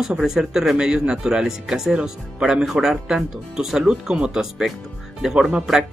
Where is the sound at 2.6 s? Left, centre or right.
Centre.